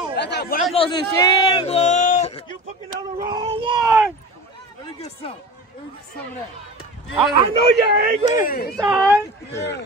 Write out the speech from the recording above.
That's that Broncos in shambles. You picking on the wrong one. Let me get some. Let me get some of that. I know you're angry. It's all right. Yeah.